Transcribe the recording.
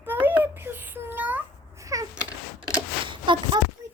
Böyle yapıyorsun ya. Bak.